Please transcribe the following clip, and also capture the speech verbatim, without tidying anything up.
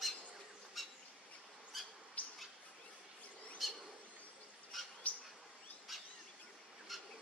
(no speech)